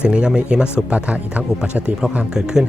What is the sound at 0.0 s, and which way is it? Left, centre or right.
Speech, centre.